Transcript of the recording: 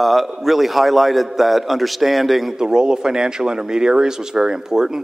Really highlighted that understanding the role of financial intermediaries was very important.